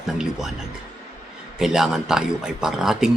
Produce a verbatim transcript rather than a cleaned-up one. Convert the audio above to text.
Ng liwanag. Kailangan tayo ay parating.